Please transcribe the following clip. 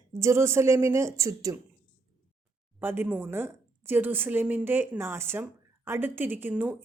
ജെറൂസലേമിന് ചുറ്റും. 13. ജെറൂസലേമിന്റെ നാശം അടുത്തിരിക്കുന്നു.